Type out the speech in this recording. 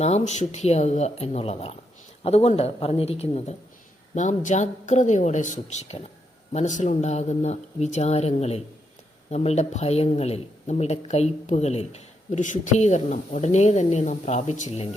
നാം ശുദ്ധിയാകുക എന്നുള്ളതാണ്. അതുകൊണ്ട് പറഞ്ഞിരിക്കുന്നത് നാം ജാഗ്രതയോടെ സൂക്ഷിക്കണം. മനസ്സിലുണ്ടാകുന്ന വിചാരങ്ങളിൽ, നമ്മളുടെ ഭയങ്ങളിൽ, നമ്മളുടെ കയ്പുകളിൽ ഒരു ശുദ്ധീകരണം ഉടനെ തന്നെ നാം പ്രാപിച്ചില്ലെങ്കിൽ.